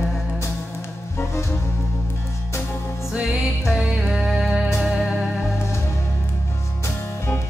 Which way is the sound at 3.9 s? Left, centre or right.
Centre.